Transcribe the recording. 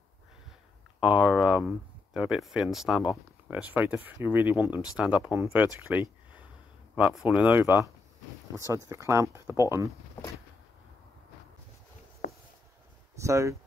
are they're a bit thin to stand up. It's very difficult. You really want them to stand up on vertically without falling over. I decided to clamp the bottom. So